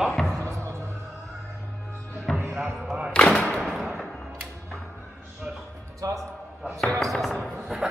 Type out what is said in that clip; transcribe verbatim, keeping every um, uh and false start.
Raz, dwa, Czas? Przegrasz czasu.